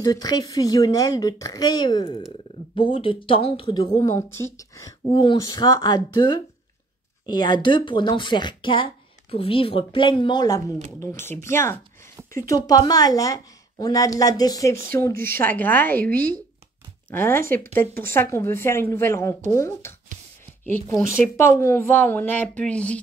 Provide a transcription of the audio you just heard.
De très fusionnel, de très beau, de tendre, de romantique, où on sera à deux et à deux pour n'en faire qu'un, pour vivre pleinement l'amour. Donc c'est bien, plutôt pas mal, hein. On a de la déception, du chagrin, et oui, hein, c'est peut-être pour ça qu'on veut faire une nouvelle rencontre et qu'on ne sait pas où on va, on est un peu hésitant.